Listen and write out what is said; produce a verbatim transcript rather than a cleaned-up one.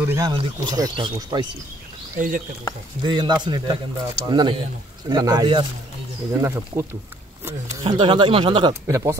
একটা কোষ পাইছি। এই যে একটা কোষ। দুই এন্দা আছে এটা। না না না নাই। এই জন্য সব কতু। শান্ত শান্ত ইমান শান্ত। এটা।